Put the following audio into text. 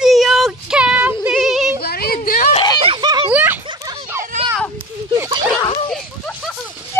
Video camping. What are you doing? Shut up!